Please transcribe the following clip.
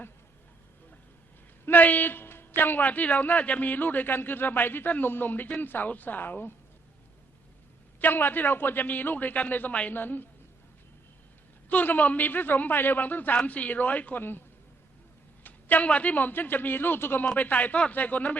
ในจังหวะที่เราน่าจะมีลูกด้วยกันคือสมัยที่ท่านหนุ่มๆ ดิฉันสาวๆ จังหวะที่เราควรจะมีลูกด้วยกันในสมัยนั้น ทูลกระหม่อมมีพระสนมภายในวังตั้ง 300-400 คน จังหวะที่หม่อมฉันจะมีลูก ทูลกระหม่อมไปถ่ายทอดใส่คนนั้น